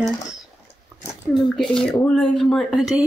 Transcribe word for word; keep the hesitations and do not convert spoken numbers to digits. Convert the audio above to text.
Yes. And I'm getting it all over my hoodie.